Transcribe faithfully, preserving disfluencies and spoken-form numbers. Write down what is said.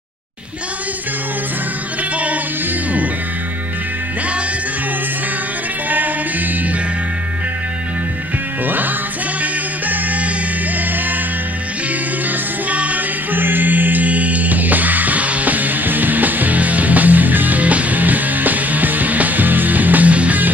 Now there's no time for you. Now there's no time for me. I'll tell you, baby, you just wanna be free.